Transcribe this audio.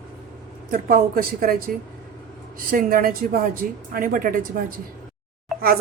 तर पाहू कशी करायची शेंगदाण्याची भाजी आणि बटाट्याची भाजी. आज.